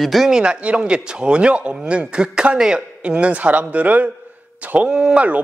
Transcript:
리듬이나 이런 게 전혀 없는 극한에 있는 사람들을 정말.